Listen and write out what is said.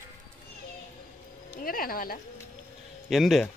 നിങ്ങളുടെയാണോ വല? എന്റെ.